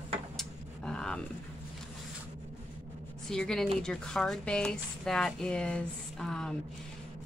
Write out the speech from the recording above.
So you're going to need your card base that is